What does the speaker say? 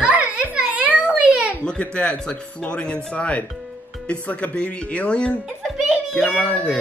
It's an alien! Look at that. It's like floating inside. It's like a baby alien. It's a baby Get him out of there.